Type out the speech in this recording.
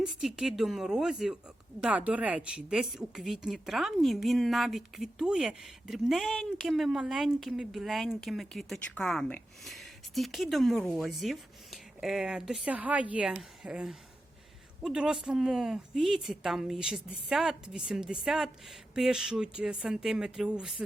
Він стійкий до морозів. Да, до речі, десь у квітні-травні він навіть квітує дрібненькими, маленькими, біленькими квіточками. Стійкий до морозів, досягає у дорослому віці, там і 60-80 пишуть сантиметрів.